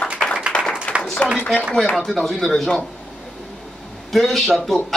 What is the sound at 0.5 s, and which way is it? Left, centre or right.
Clapping, left.